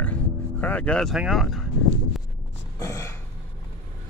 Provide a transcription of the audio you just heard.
All right, guys, hang on.